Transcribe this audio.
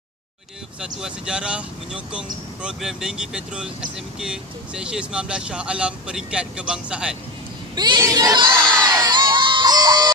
Persatuan Sejarah menyokong program Denggi Patrol SMK Seksyen 19 Shah Alam peringkat kebangsaan.